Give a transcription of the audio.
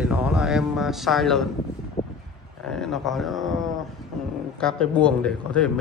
Nó là em size lớn. Đấy, nó có các cái buồng để có thể.